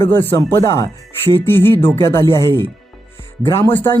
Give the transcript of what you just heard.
संपदा, शेतीही धोक्यात आली आहे. ग्रामस्थां.